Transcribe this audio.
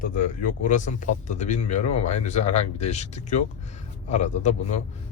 Patladı, yok orası mı patladı bilmiyorum ama henüz herhangi bir değişiklik yok. Arada da bunu